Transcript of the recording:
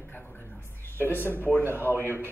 Kako ga nosiš. It is important how you